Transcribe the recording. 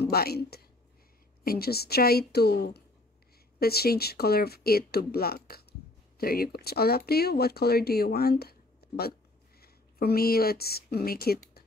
Bind. And just try to, let's change the color of it to black. There you go. It's all up to you. What color do you want? But for me, let's make it